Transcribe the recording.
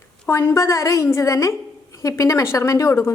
9.5 inch തന്നെ ഹിപ്പിന്റെ measurement കൊടുക്കുന്നു.